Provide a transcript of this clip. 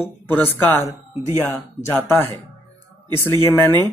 पुरस्कार दिया जाता है। इसलिए मैंने।